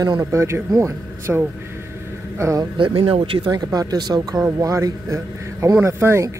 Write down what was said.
On a budget one. So let me know what you think about this Okar Widy. I want to thank